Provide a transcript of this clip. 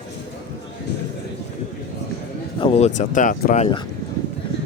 А вулиця Театральна.